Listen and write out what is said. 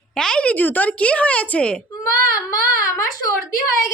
এই রিজু, তোর কি হয়েছে? মা, মা, আমার সর্দি হয়ে।